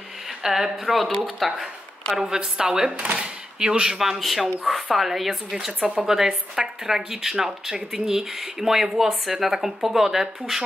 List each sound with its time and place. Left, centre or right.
0.5 s speech: centre
2.1 s speech: centre